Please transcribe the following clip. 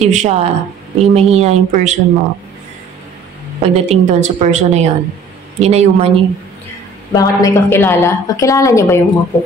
Siya, may mahina yung person mo. Pagdating doon sa person na yon, ginayuman niya. Bakit may kakilala? Kakilala niya ba yung mga